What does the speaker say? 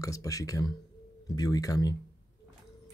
Z pasikiem, Buickami.